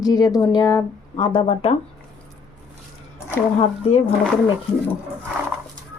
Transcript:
জিরে, ধনিয়া, আদা বাটা। এবার হাত দিয়ে ভালো করে মেখে নেব।